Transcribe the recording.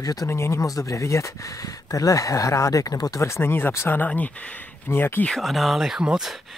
Takže to není ani moc dobře vidět. Tenhle hrádek nebo tvrz není zapsána ani v nějakých análech moc.